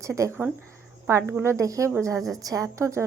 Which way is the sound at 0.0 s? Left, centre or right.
Centre.